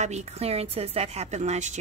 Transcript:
Hobby clearances that happened last year.